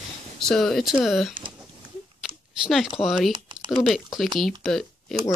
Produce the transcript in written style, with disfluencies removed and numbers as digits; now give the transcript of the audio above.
So it's nice quality, a little bit clicky, but it works.